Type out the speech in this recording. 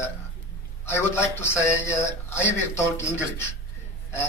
I would like to say I will talk English.